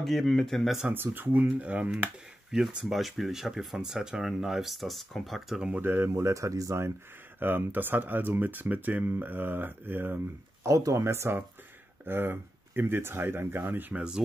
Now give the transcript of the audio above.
Geben mit den Messern zu tun. Wir zum Beispiel, ich habe hier von Saturn Knives das kompaktere Modell Moletta Design. Das hat also mit dem Outdoor-Messer im Detail dann gar nicht mehr so.